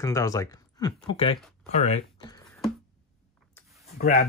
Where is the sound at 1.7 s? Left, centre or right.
Left.